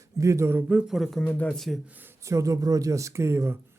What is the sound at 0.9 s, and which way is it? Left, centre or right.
Speech, centre.